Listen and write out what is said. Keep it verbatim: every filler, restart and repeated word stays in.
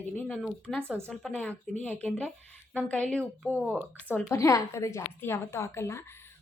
ಇದ್ದೀನಿ. ನಾನು ಉಪ್ಪನ್ನ ಸ್ವಲ್ಪ ಸ್ವಲ್ಪನೇ ಹಾಕ್ತೀನಿ, ಯಾಕೆಂದರೆ ನನ್ನ ಕೈಲಿ ಉಪ್ಪು ಸ್ವಲ್ಪನೇ ಹಾಕೋದು, ಜಾಸ್ತಿ ಯಾವತ್ತೂ ಹಾಕಲ್ಲ.